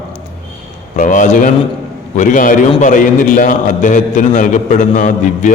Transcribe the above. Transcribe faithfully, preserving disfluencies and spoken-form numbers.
പ്രവാചകൻ ഒരു കാര്യവും പറയുന്നില്ല, അദ്ദേഹത്തിന് നൽകപ്പെടുന്ന ആ ദിവ്യ.